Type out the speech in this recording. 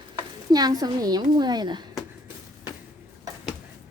ย่างส่ำนี้ยังเมื่อยล่ะ